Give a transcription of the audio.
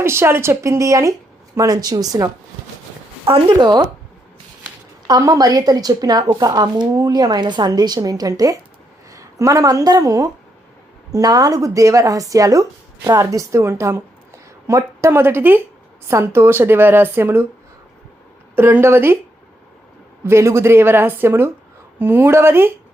విషయాలు చెప్పింది అని మనం చూసినాం. అందులో అమ్మ మరియతల్లి చెప్పిన ఒక అమూల్యమైన సందేశం ఏంటంటే, మనమందరము 4 దేవరహస్యాలు ప్రార్థిస్తూ ఉంటాము. మొట్టమొదటిది సంతోష దేవరహస్యములు, రెండవది వెలుగు దేవరహస్యములు, మూడవది